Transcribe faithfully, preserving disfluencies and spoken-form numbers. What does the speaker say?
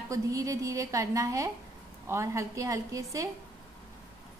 आपको धीरे धीरे करना है और हल्के हल्के से।